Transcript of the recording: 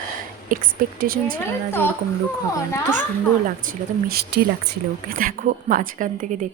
Expectation ছিল না যে এরকম লুক হবে। এত সুন্দর লাগছিল, এত মিষ্টি লাগছিল ওকে। দেখো মাঝখান থেকে।